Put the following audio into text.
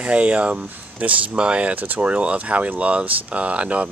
Hey, this is my tutorial of Howie Loves. I know I've